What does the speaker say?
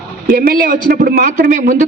MLA వచ్చినప్పుడు మాత్రమే ముందుకు.